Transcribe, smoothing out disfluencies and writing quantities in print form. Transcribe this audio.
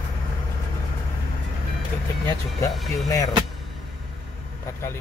Titiknya juga Pioneer 4x4.